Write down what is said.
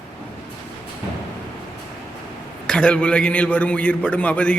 கடல் உலகினில் வரும் உயிர்படும் அவதி.